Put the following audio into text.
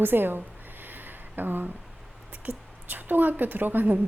보세요. 특히 초등학교 들어가는.